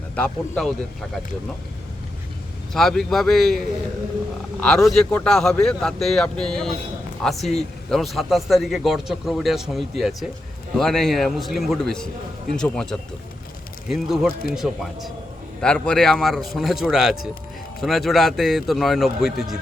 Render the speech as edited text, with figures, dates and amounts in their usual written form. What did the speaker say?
দাপটটা ওদের থাকার জন্য স্বাভাবিকভাবে আরও যে কটা হবে তাতে আপনি 80, যেমন 27 তারিখে গড়চক্রবেড়িয়া সমিতি আছে, ওখানে মুসলিম ভোট বেশি 375, হিন্দু ভোট 305। তারপরে আমার সোনাচূড়া আছে, সোনাচূড়াতে তো 990-তে জিতব।